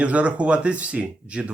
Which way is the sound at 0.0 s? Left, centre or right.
Right.